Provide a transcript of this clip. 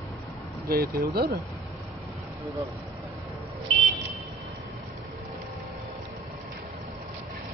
गए थे उधर।